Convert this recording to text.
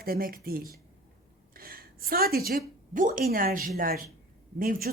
Demek değil. Sadece bu enerjiler mevcut.